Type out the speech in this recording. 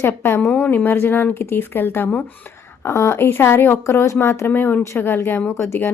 చెప్పాము నిమజ్జనానికి తీసుకెళ్తాము. ఈసారి ఒక్కరోజు మాత్రమే ఉంచగలిగాము, కొద్దిగా.